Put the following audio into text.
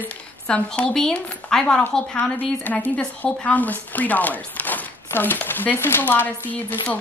Some pole beans. I bought a whole pound of these, and I think this whole pound was $3. So this is a lot of seeds. This